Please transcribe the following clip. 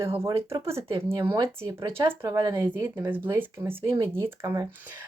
Говорить про позитивні емоції, про час, проведений з рідними, з близькими, своїми дітками.